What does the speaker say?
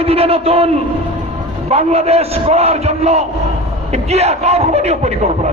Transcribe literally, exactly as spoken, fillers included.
দিনে নতুন বাংলাদেশ করার জন্য কি এক অভাবনীয় পরিকল্পনা।